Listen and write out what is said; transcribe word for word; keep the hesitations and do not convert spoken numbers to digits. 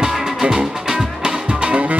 (no speech)